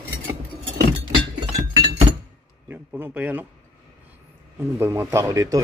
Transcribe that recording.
Yan, puno pa yan, no? Ano ba yung mga tao dito?